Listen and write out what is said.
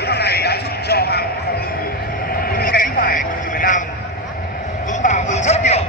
Này đã giúp cho hàng phòng ngự cũng như cánh phải của đội tuyển Việt Nam vững vàng hơn rất nhiều.